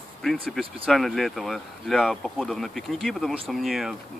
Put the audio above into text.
В принципе, специально для этого, для походов на пикники, потому что мне